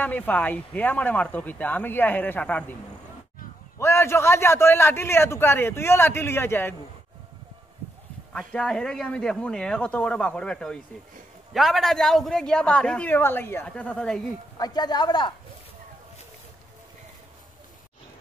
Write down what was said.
আমি পাই, হে আমারে মারতো কিতা, আমি গিয়া হেরে শাটার দিমু। ওই, ওই, সকাল যা, তোরে লাঠি লইয়া তুকারে, তুইও লাঠি লইয়া যা এগু। আচ্ছা, হেরে গিয়া আমি দেখমু নে, হে কত বড় বাপর বেটা অইছে। যা বেটা, যা, ওগুরে গিয়া বাড়ি দিবে ফালাইয়া। আচ্ছা, চাচা, যাইগি। আচ্ছা, যা বেটা।